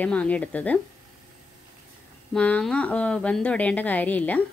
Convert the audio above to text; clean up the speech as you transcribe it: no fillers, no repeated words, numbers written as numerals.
മാങ്ങ എടുത്തത്. മാങ്ങ വെന്തുടയേണ്ട കാര്യമില്ല.